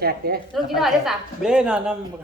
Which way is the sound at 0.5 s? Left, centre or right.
Centre.